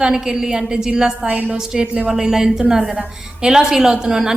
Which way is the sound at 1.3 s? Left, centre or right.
Right.